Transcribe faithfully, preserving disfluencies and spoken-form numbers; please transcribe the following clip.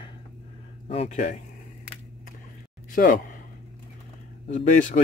Okay. So, this is basically